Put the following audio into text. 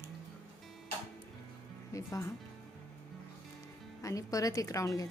हे पहा, आणि परत एक राऊंड घ्यायचा.